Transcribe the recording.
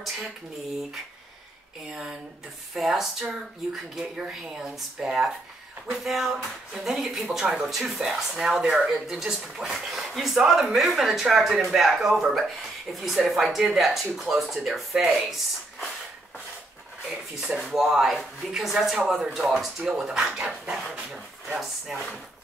Technique, and the faster you can get your hands back without, and then you get people trying to go too fast. Now they're just, you saw the movement attracted him back over, but if you said, if I did that too close to their face, if you said why, because that's how other dogs deal with them. Fast snapping.